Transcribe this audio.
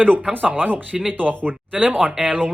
ระดูกทั้ง 206 ชิ้นในตัวคุณ จะเริ่มอ่อนแอลง